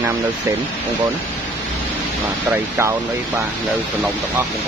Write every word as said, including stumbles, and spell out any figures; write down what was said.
នាំនៅសិនបងប្អូនណាបាទត្រីកោនអីបាទនៅសនំទាំងអស់បង។